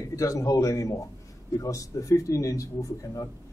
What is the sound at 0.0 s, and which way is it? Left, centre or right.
Speech, left.